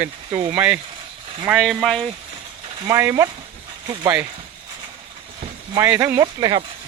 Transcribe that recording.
เป็นตู้ไม้ ไม้ไม้ ไม้หมดทุกใบ ไม้ทั้งหมดเลยครับ